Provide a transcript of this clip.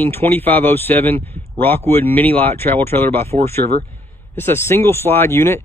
2507 Rockwood Minilite travel trailer by Forest River. It's a single slide unit.